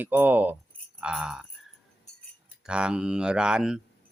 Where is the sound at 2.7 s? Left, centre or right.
Centre.